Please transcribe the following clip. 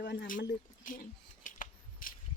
ว่าน้ำมันลึกแห้ง